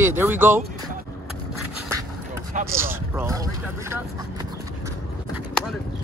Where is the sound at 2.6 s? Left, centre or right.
Centre.